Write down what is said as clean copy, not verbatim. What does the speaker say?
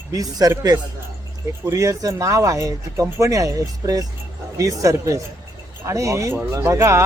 Beach surface हे कुरिअरचं नाव आहे, जी company आहे एक्सप्रेस बीच सरफेस. आणि बघा.